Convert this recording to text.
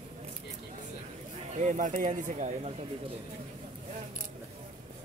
এই মালটা ইয়ান দিছে কা, এই মালটা ভিতরে।